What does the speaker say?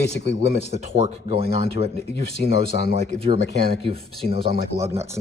Basically limits the torque going onto it. You've seen those on, like, if you're a mechanic, you've seen those on like lug nuts.